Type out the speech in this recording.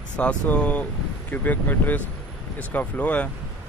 700 cubic metre इसका flow है।